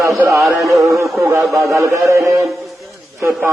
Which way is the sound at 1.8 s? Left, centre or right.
Right.